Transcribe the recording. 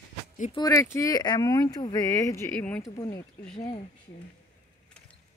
E por aqui é muito verde e muito bonito. Gente,